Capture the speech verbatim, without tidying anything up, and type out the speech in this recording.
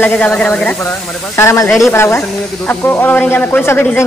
सारा माल लगेगा वगैरह वगैरह, रेडी पड़ा है हमारे पास, तो सारा माल रेडी पड़ा हुआ है। कोई टेंशन नहीं है कि दो तीन दिन में बनने आपको ऑल ओवर इंडिया में कोई सा भी लगेगा वगैरह वगैरह। डिजाइन।